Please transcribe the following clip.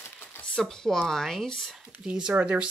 Supplies. These are their